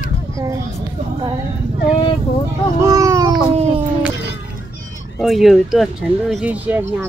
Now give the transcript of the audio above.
Ôi, giờ tôi chẳng được chứ nhà.